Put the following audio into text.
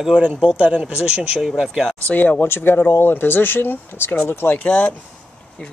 I'll go ahead and bolt that into position, show you what I've got. So yeah, once you've got it all in position, it's going to look like that. You've